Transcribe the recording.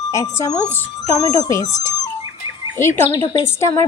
1 চামচ tomato paste. এই tomato পেস্টটা আমার